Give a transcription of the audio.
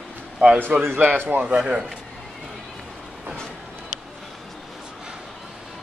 All right, let's go to these last ones right here.